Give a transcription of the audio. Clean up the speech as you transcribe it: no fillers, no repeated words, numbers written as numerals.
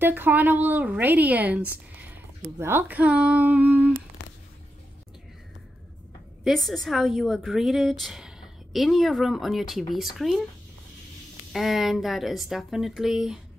The Carnival Radiance. Welcome. This is how you are greeted in your room on your TV screen. And that is definitely